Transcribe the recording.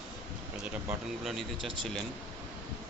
আপনারা যারা বাটনগুলো নিতে চাচ্ছিলেন।